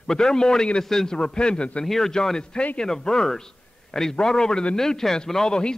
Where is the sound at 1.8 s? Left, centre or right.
Centre.